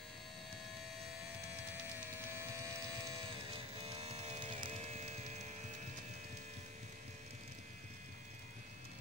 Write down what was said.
(no speech)